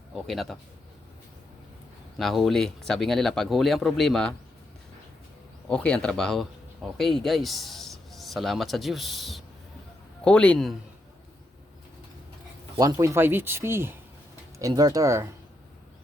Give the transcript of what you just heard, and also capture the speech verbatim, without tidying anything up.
Okay na to. Nahuli. Sabi nga nila, pag huli ang problema, okay ang trabaho. Okay guys, salamat sa Diyos. Kolin one point five H P inverter.